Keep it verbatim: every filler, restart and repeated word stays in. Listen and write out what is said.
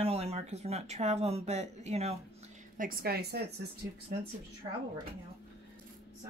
Anymore because we're not traveling, but you know, like Sky said, it's just too expensive to travel right now. So.